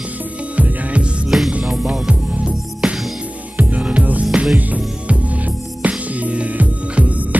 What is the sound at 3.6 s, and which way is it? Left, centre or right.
Music, right.